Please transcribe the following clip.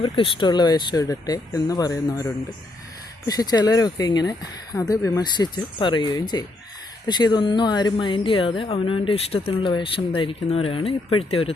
അവർക്ക് ഇഷ്ടമുള്ള വേഷം ഇടട്ടെ എന്ന് പറയുന്നവരുണ്ട്. പക്ഷെ ചിലരൊക്കെ ഇങ്ങനെ അത് വിമർശിച്ച് പറയുകയും ചെയ്യും. പക്ഷേ ഇതൊന്നും ആരും മൈൻഡ് ചെയ്യാതെ അവനവന്റെ ഇഷ്ടത്തിനുള്ള വേഷം ധരിക്കുന്നവരാണ് ഇപ്പോഴത്തെ ഒരു.